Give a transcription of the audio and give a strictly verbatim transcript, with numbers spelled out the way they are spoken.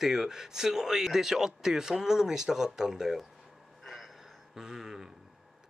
ていう、すごいでしょっていう、そんなのにしたかったんだよ。うん。